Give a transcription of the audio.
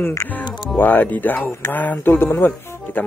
Wadidaw, mantul teman-teman. Kita